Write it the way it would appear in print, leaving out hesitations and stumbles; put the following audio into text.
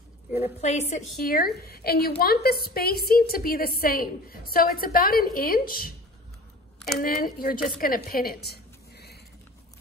You're gonna place it here, and you want the spacing to be the same. So it's about an inch, and then you're just gonna pin it.